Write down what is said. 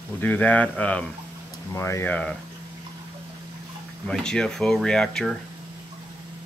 We'll do that. My GFO reactor.